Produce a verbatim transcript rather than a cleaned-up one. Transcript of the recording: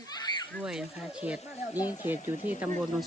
ด้วยนะคะ เขตนี้เขตอยู่ที่ตำบลโนน